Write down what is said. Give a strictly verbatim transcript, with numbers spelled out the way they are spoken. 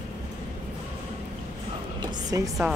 Sea salt.